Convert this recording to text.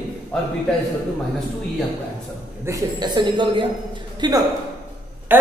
और beta equal to -2, ये आपका आंसर हो गया। देखिए कैसे निकल गया, ठीक ना।